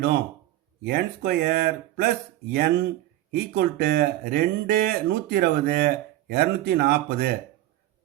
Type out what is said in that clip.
N square plus n equal to 2 120 240.